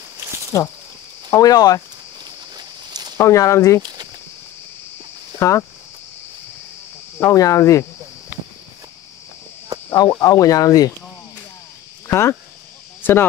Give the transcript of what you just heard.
Ông đi đâu rồi? Ông ở nhà làm gì? Hả? Ông ở nhà làm gì? Ông ở nhà làm gì? Hả? Xem nào.